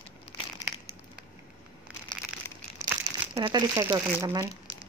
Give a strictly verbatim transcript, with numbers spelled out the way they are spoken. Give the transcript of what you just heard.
Ternyata disegel teman-teman.